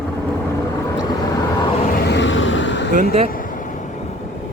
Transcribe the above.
Önde.